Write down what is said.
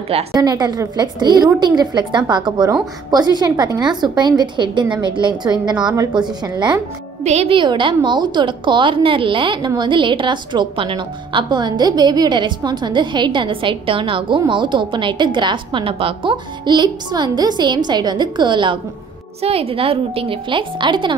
Grasp. Neonatal reflex 3 rooting reflex தான் பார்க்க போகிறோம். பொசிஷன் பார்த்தீங்கன்னா supine with head இந்த மிட்லைன். ஸோ இந்த நார்மல் பொசிஷனில் பேபியோட மவுத்தோட கார்னரில் நம்ம வந்து லேட்டராக ஸ்ட்ரோக் பண்ணணும். அப்போ வந்து பேபியோட ரெஸ்பான்ஸ் வந்து ஹெட் அந்த சைட் டேர்ன் ஆகும், மவுத் ஓப்பன் ஆகிட்டு கிராஸ்ப் பண்ண பார்க்கும், லிப்ஸ் வந்து சேம் சைடு வந்து கேர்ள் ஆகும். ஸோ இதுதான் ரூட்டிங் ரிஃப்ளெக்ஸ். அடுத்து நம்ம